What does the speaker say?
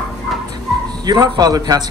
You're not Father Pascal.